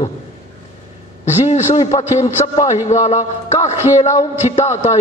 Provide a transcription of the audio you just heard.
Jesu hi Pathen chapa hi ngal a, kakhel a hung thi tahtah.